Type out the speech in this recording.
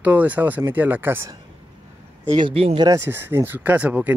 Todo esa agua se metía a la casa. Ellos bien gracias en su casa porque